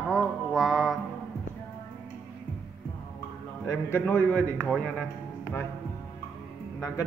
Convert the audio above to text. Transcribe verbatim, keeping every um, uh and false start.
Nó qua em kết nối với điện thoại nha anh em. Đây, em đang kết.